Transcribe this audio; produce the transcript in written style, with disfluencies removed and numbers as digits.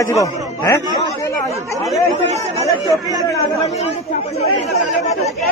हैं?